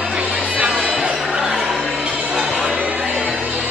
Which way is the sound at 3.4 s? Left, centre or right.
Right.